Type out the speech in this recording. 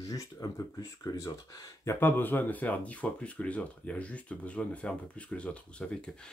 Juste un peu plus que les autres. Il n'y a pas besoin de faire 10 fois plus que les autres. Il y a juste besoin de faire un peu plus que les autres. Vous savez que